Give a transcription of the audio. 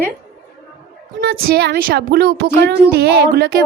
এখন হচ্ছে আমি সবগুলো উপকরণ দিয়ে এগুলোকে।